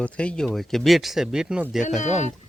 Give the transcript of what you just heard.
થઈ ગયો હોય કે બીટ છે, બીટ નો જ દેખાય આમ.